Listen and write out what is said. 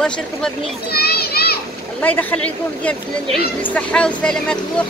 عواشركم بنيتي، الله يدخل عليكم ديال العيد بالصحة وسلامة الوقت.